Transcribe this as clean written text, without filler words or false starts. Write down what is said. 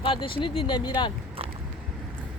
Kardeşini dinle Miran.